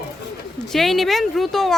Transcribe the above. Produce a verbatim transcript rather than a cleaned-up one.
যেই নেবেন দ্রুত।